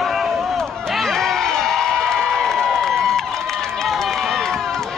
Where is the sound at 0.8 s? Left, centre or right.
Centre.